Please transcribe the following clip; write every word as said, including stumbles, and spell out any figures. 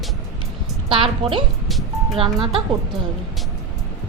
তারপরে রান্নাটা করতে হবে।